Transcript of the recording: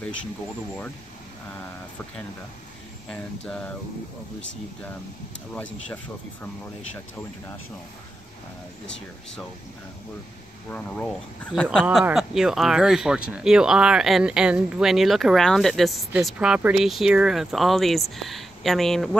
Innovation Gold Award for Canada, and we received a Rising Chef Trophy from Relais Chateaux International this year. So we're on a roll. You are. You are. We're very fortunate. You are, and when you look around at this property here with all these, I mean,